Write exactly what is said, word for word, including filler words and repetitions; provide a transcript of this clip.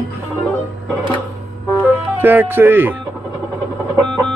Taxi!